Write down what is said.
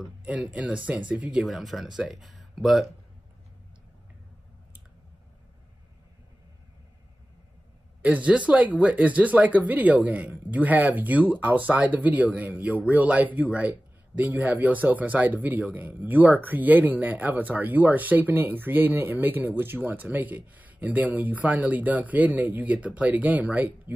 In the sense, if you get what I'm trying to say. But it's just like a video game. You have you outside the video game, your real life you, right? Then you have yourself inside the video game. You are creating that avatar. You are shaping it and creating it and making it what you want to make it. And then when you finally done creating it, you get to play the game, right?